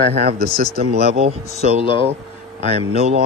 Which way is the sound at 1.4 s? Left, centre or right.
Left.